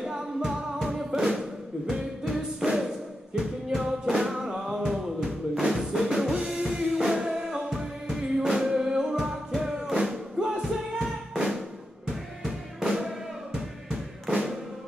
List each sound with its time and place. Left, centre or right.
0.0 s music: centre